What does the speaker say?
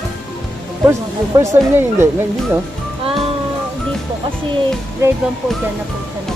First time niya, hindi? Hindi, no? Ah, hindi po. Kasi grade 1 po dyan na po siya.